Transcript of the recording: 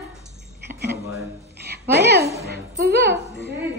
भयो। पुग्यो।